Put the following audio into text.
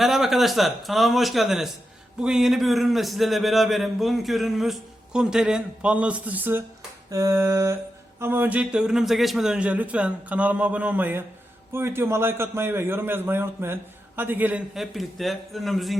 Merhaba arkadaşlar, kanalıma hoş geldiniz. Bugün yeni bir ürünle sizlerle beraberim. Bugünkü ürünümüz Kumtel'in fanlı ısıtıcısı. Ama öncelikle ürünümüze geçmeden önce lütfen kanalıma abone olmayı, bu videoma like atmayı ve yorum yazmayı unutmayın. Hadi gelin hep birlikte ürünümüzü